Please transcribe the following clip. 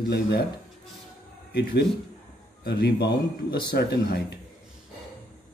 Like that, it will rebound to a certain height.